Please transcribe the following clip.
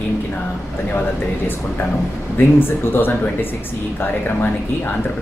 టీంకి నా ధన్యవాదాలు తెలియజేసుకుంటాను. వింగ్స్ 2026 ఈ కార్యక్రమానికి ఆంధ్రప్రదేశ్.